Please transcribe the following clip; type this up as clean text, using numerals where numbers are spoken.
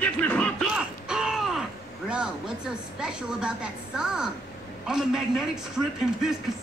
Gets me pumped up! Bro, what's so special about that song? On the magnetic strip in this